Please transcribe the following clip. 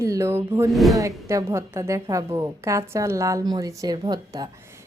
লোভনীয় একটা ভর্তা দেখাবো, কাঁচা লাল মরিচের ভর্তা।